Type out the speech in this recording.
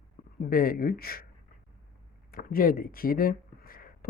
B 3, C de 2 idi.